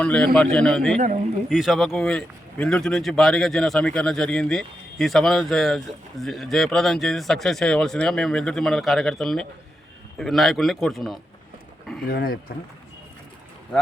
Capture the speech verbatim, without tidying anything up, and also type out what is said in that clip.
ఏర్పాటు చేయనుంది. ఈ సభకు వెల్దుర్తి నుంచి భారీగా జన సమీకరణ జరిగింది. ఈ సభను జయ జయప్రదం చేసి సక్సెస్ చేయవలసిందిగా మేము వెల్దుర్తి మండల కార్యకర్తలని, నాయకుల్ని కోరుతున్నాం. ఏమైనా చెప్తాను.